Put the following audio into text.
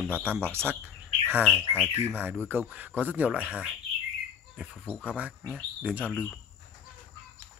Và tam bảo sắc, hài, hài kim, hài đuôi công, có rất nhiều loại hài để phục vụ các bác nhé, đến giao lưu.